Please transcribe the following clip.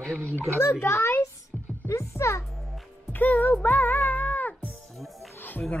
Whatever you got. Look, guys, this is a cool box. We're going to